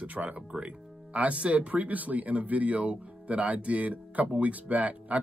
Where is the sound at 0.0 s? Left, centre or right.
Right.